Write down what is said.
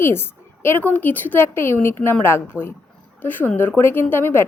এরকম কিছু তো একটা ইউনিক নাম রাখবই। তো সুন্দর করে কিন্তু আমি।